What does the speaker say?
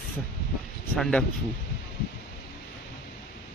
Sandakphu.